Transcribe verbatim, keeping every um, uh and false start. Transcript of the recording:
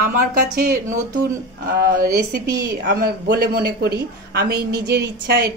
আমার কাছে নতুন রেসিপি আমার বলে মনে করি, আমি নিজের ইচ্ছায়।